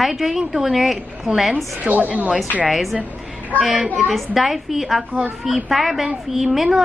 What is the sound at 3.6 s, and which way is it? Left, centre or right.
Speech, right.